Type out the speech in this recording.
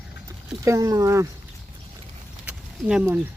Ito yung mga lemon.